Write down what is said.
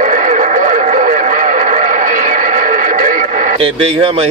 Hey, Big Hammer.